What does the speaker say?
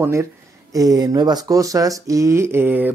Poner nuevas cosas y